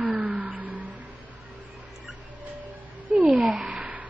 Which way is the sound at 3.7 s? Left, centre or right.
Right.